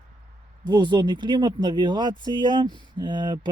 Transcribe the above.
Двохзонний клімат, навігація.